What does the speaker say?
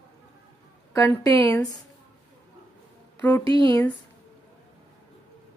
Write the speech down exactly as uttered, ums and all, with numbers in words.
contains proteins.